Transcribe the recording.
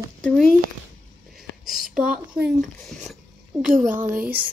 Three sparkling gouramis.